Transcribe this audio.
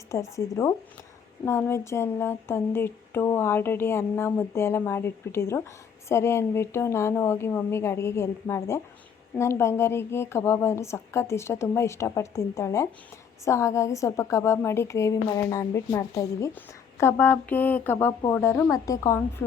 ತರಿಸಿದ್ರು. Non veg ಎಲ್ಲ ತಂದಿಟ್ಟು already ಅನ್ನ ಮುದ್ದೆ ಎಲ್ಲ ಮಾಡಿಟ್ಬಿಟ್ಟಿದ್ರು. ಸರಿ ಅಂದ್ಬಿಟ್ಟು ನಾನು ಹೋಗಿ ಮಮ್ಮಿಗೆ ಅಡುಗೆಗೆ ಹೆಲ್ಪ್ ಮಾಡಿದೆ. ನನ್ನ ಬಂಗಾರಿಗೆ ಕಬಾಬ್ ಅಂದರೆ ಸಖತ್ ಇಷ್ಟ, ತುಂಬ ಇಷ್ಟಪಟ್ಟು ತಿಂತಾಳೆ. ಸೊ ಹಾಗಾಗಿ ಸ್ವಲ್ಪ ಕಬಾಬ್ ಮಾಡಿ ಗ್ರೇವಿ ಮಾಡೋಣ ಅಂದ್ಬಿಟ್ಟು ಮಾಡ್ತಾಯಿದ್ದೀವಿ. ಕಬಾಬ್ಗೆ ಕಬಾಬ್ ಪೌಡರು ಮತ್ತು.